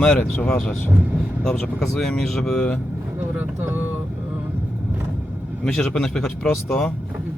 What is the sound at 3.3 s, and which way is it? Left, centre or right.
Speech, right.